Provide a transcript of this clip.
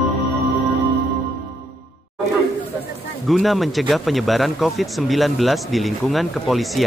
Guna mencegah penyebaran COVID-19 di lingkungan kepolisian.